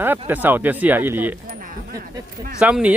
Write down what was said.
แต่เสาแต่เสียอีหลี ซ้ำนี่